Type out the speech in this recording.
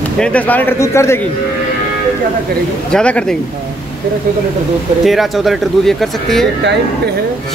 यानी 10-12 लीटर दूध कर देगी? ज़्यादा करेगी। ज़्यादा कर देगी। 13-14 लीटर दूध करेगी। 13-14 लीटर दूध ये कर सकती है। टाइम पे है।